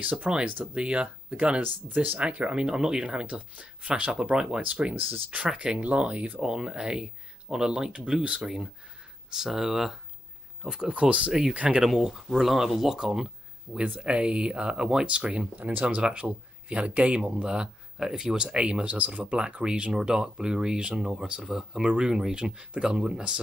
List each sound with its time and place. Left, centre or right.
0.0 s speech: right
1.6 s speech: right
2.1 s speech: right
3.3 s speech: right
4.6 s speech: right
5.5 s speech: centre
5.8 s speech: right
6.4 s speech: centre
8.4 s speech: centre
10.6 s speech: centre
11.8 s speech: centre
13.7 s speech: right